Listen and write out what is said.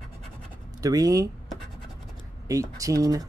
3, 18,